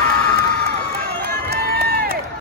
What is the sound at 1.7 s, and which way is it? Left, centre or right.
Run, right.